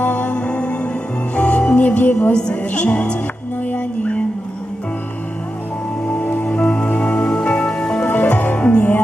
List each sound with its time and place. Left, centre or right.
0.0 s music: left
2.3 s a woman's voice: left
3.7 s music: left
6.1 s music: left
8.0 s music: left